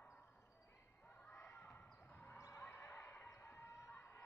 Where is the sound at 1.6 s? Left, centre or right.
Left.